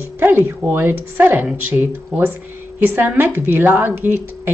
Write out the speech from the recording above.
Telihold szerencsét hoz, hiszen megvilágít.